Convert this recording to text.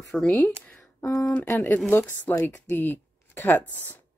For me. And it looks like the cuts.